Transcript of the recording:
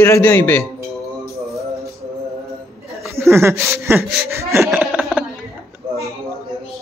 रख दो यहीं पे।